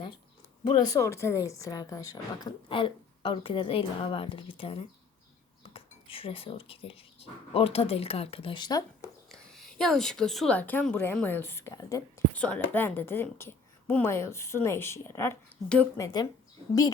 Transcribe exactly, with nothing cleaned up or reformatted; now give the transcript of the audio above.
Burası orta deliktir arkadaşlar. Bakın el orkidede illa vardır bir tane. Bakın şurası orkidelik. Orta delik arkadaşlar. Yanlışlıkla sularken buraya mayalı su geldi. Sonra ben de dedim ki bu mayalı su ne işe yarar? Dökmedim. Bir.